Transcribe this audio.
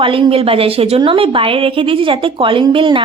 Calling bell বাজায়, সেজন্য আমি বাইরে রেখে দিয়েছি যাতে কলিং বেল না।